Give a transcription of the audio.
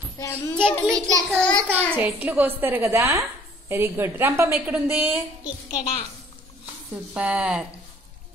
చెట్లు కోస్తారు కదా. Very good. రంపం ఎక్కడుంది? ఇక్కడ. సూపర్.